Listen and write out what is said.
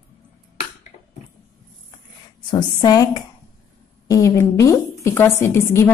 So sec A will be, because it is given.